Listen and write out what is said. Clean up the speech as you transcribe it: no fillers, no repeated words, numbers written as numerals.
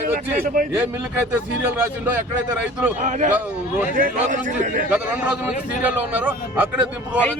వచ్చి ఏ మిల్లుకైతే సీరియల్ రాసిండో, ఎక్కడైతే రైతులు ఈ రోజు నుంచి గత 2 రోజుల నుంచి సీరియల్లో ఉన్నారో అక్కడే దింపుకోవాలని.